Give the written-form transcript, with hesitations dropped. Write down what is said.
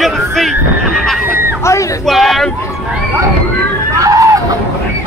At the seat. Wow.